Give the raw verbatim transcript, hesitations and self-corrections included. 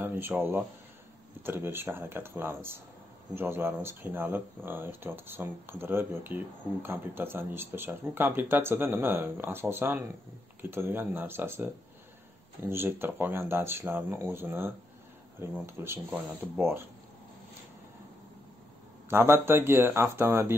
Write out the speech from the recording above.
Ham inshaalloh bitirib berishga harakat qilamiz. Mijozlarimiz qiynalib, ehtiyot qism qidirib yoki u komplektatsiyani yechib tashlash. Bu komplektatsiyada nima? Asosan ketadigan narsasi injektor, qolgan datchiklarni o'zini remont qilish imkoniyati bor. Navbatdagi avtomobil.